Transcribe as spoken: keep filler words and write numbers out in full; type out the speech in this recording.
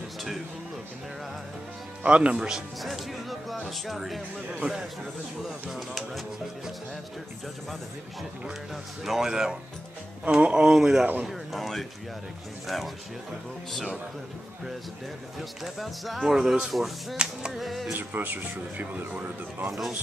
Two. Odd numbers. Plus three. Okay. And only that one. O- only that one. Only that one. So, What are those for? These are posters for the people that ordered the bundles.